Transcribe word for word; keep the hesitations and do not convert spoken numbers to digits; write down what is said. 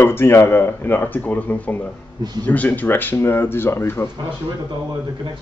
Over tien jaar eh, in een artikel worden genoemd van de User Interaction eh, Design, weet ik wat. Maar als je weet dat al eh, de Kinect.